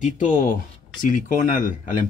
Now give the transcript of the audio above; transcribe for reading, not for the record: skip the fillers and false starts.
Tito silicón al